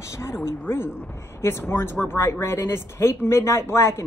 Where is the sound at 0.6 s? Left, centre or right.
Left.